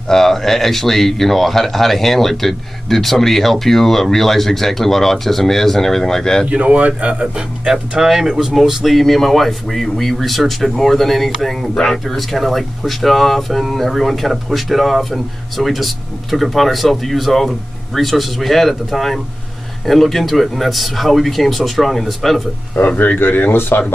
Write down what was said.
Actually, you know, how to handle it. Did somebody help you realize exactly what autism is and everything like that? You know what? At the time, it was mostly me and my wife. We researched it more than anything. Right. Doctors kind of like pushed it off, and everyone kind of pushed it off, and so we just took it upon ourselves to use all the resources we had at the time and look into it, and that's how we became so strong in this benefit. Very good. And let's talk about